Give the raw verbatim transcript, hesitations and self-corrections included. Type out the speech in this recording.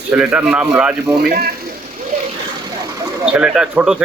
ছেলেটার নাম রাজমমি। ছেলেটা ছোট থেকে।